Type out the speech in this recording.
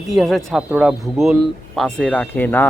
ইতিহাসের ছাত্ররা ভূগোল পাশে রাখে না।